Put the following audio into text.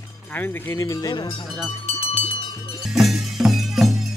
हामी त खेल्नै मिल्दैन।